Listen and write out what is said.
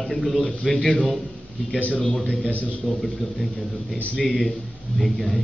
के लोग एक्वेंटेड हों कि कैसे रोबोट है, कैसे उसको ऑपरेट करते हैं, क्या करते हैं, इसलिए ये लेके आए।